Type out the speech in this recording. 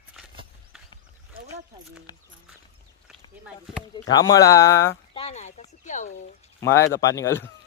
ह्या मळा. मळ्याचा पाणी घाल.